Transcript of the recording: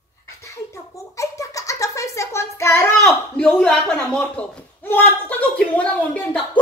Hata haitakuwa haitaka hata 5 seconds. Karo ndio huyo hapo na moto. Kwanza ukimuona mwambie.